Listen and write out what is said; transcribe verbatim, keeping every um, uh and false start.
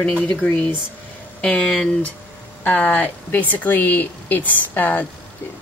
eighty degrees, and uh, basically it's uh,